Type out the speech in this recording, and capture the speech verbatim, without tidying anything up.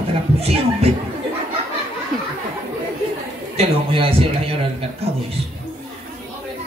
Te la pusieron, ve. Ya le vamos a ir a decir a la señora del mercado, dice.